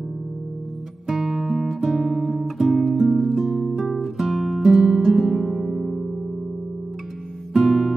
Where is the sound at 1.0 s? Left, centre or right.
Centre.